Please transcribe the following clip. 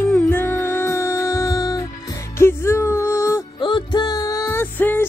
んな傷を負った戦。